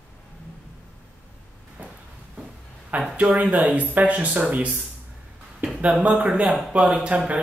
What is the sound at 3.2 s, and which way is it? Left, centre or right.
Speech, right.